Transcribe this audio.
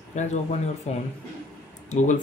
Friends, open your phone, Google.